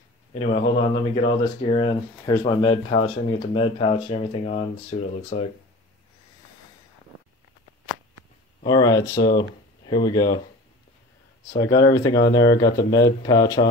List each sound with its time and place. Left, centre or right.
0.3 s speech: left
8.6 s speech: centre
11.5 s speech: centre